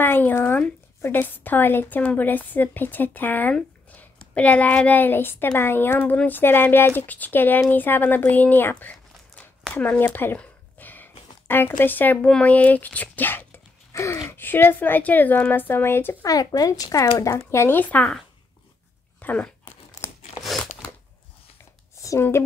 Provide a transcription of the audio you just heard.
Banyom. Burası tuvaletim, burası peçetem. Buralar böyle işte banyom. Bunun içine ben birazcık küçük geliyorum. Nisa bana büyüğünü yap. Tamam, yaparım. Arkadaşlar bu mayaya küçük geldi. Şurasını açarız olmazsa mayacığım. Ayaklarını çıkar oradan. Yani sağ. Tamam. Şimdi.